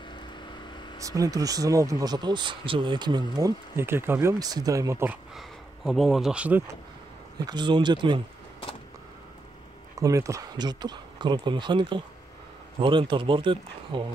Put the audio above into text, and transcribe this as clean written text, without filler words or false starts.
Спринтер 316 көрсөтөбүз. Жылы 2010, 2.2 объем, CDI мотор. Абалы жакшы дейт. 217 000 километр жүрүптүр. Коробка механика. Варианттар бар дейт.